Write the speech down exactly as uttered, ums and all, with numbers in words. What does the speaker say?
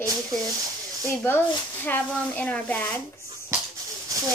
Baby food. We both have them in our bags.